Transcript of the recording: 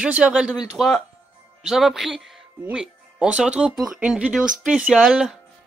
Je suis Avrel 2003, ça m'a pris, oui, on se retrouve pour une vidéo spéciale.